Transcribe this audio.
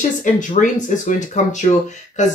And dreams is going to come true because